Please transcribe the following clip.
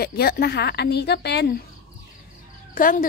เยอะๆนะคะ อันนี้ก็เป็น เครื่อง